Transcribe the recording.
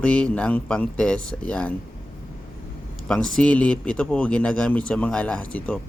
Ng pang-test, ayan. Pangsilip, ito po ginagamit sa mga alahas ito.